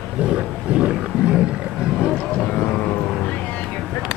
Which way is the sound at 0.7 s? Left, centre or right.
Centre.